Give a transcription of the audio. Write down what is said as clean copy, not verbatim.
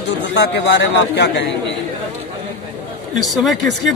दुर्दशा के बारे में आप क्या कहेंगे? इस समय किसकी?